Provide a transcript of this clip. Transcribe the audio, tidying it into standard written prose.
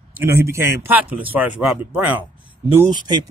You know, he became popular as far as Robert Brown. Newspaper.